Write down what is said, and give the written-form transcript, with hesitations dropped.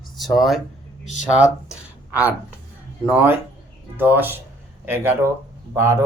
6, 7, 8, 9, 10, 11, 12।